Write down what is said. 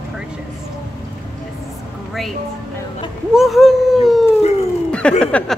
Purchased. This is great. I love Woohoo!